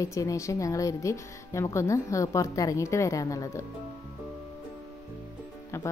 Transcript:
കഴിച്ചതിന് ശേഷം ഞങ്ങൾ കരുതി നമുക്കൊന്ന് പുറത്തിറങ്ങിയിട്ട് വരാമെന്നുള്ളത്. അപ്പോൾ.